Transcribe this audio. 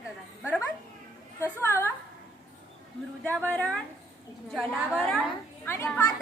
કરવાની, બરોબર? તો શું આવે? મૃદાવરણ, જલાવરણ અને.